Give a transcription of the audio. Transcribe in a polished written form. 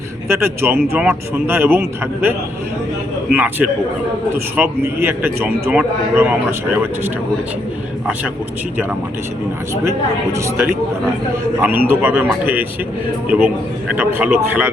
তো একটা জমজমাট সন্ধ্যা এবং থাকবে নাচের প্রোগ্রাম। তো সব মিলিয়ে একটা জমজমাট প্রোগ্রাম আমরা সাজাবার চেষ্টা করেছি। আশা করছি যারা মাঠে সেদিন আসবে 25 তারিখ, তারা আনন্দ পাবে মাঠে এসে এবং একটা ভালো খেলা।